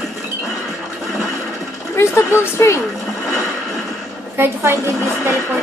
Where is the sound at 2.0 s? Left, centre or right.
Left.